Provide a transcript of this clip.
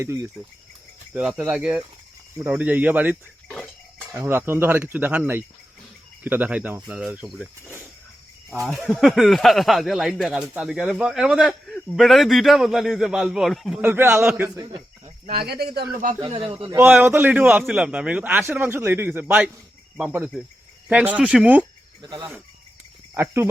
হয়ে গেছে। তো রাতের আগে মোটামুটি যাই গিয়া বাড়িত। এখন রাত অন্ধকারে কিছু দেখার নাই, কিতা দেখাইতাম আপনারা সবরে। আর রাজে লাইট দেখার তালিকা, এর মধ্যে ব্যাটারি দুইটা বদলানি হয়েছে, বাল্বের আলো গেছে। না, আগে থেকে তো আমরা ভাবছি না যে অত ও, অত লেটও ভাবছিলাম না আমি, আঁশের মাংস লেট হয়ে গেছে। বাই বাম্পার হয়েছে। Thanks to Shimu R two.